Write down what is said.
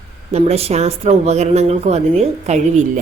നമ്മുടെ ശാസ്ത്ര ഉപകരണങ്ങൾക്കോ അതിന് കഴിവില്ല.